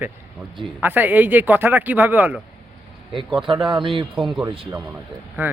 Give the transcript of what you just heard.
জি। আচ্ছা, এই যে কথাটা কিভাবে হলো? এই কথাটা আমি ফোন করেছিলাম ওনাকে। হ্যাঁ।